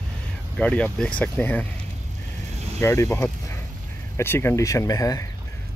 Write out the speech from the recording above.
गाड़ी आप देख सकते हैं, गाड़ी बहुत अच्छी कंडीशन में है।